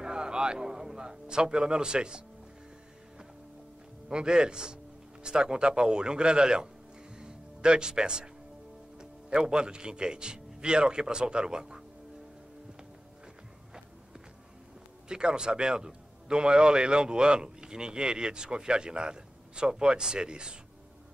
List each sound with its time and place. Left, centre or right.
0.0 s a man's voice: right
4.1 s a man's voice: right
7.2 s music: right
8.9 s a man's voice: centre
15.0 s a man's voice: right